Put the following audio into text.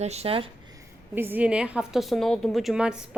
Arkadaşlar, biz yine hafta sonu oldu mu cumartesi.